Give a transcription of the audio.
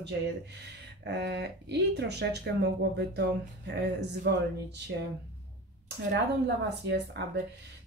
Dzieje. I troszeczkę mogłoby to zwolnić. Radą dla Was jest, aby